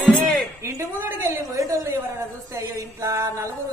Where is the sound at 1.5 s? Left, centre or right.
Right.